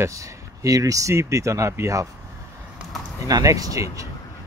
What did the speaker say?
Yes, he received it on our behalf in an exchange.